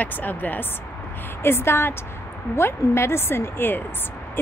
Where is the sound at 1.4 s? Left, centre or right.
Left.